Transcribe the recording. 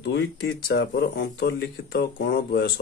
ଦୁଇଟି ଚାପର ଅନ୍ତର୍ଲିଖିତ କୋଣ ଦ୍ୱୟ।